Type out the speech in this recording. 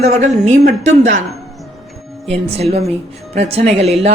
நீ மட்டும்தான். என் செல்வமே, பிரச்சனைகள் எல்லா.